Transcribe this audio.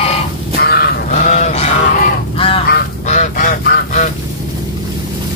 (no speech)